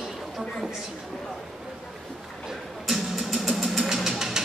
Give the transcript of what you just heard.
男の仕事。